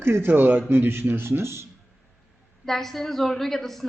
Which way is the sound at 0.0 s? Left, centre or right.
Right.